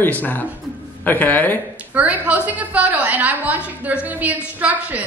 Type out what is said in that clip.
Snap. Okay. We're gonna be posting a photo and I want you, there's gonna be instructions.